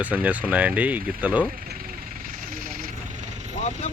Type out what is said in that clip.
చేసుకున్నాయండి ఈ గిత్తలు.